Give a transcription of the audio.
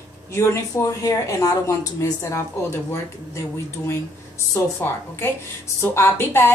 journey for her, and I don't want to mess that up, all the work that we're doing so far. Okay, so I'll be back.